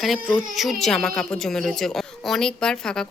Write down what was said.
এখানে প্রচুর জামা কাপড় জমে রয়েছে, অনেকবার ফাঁকা।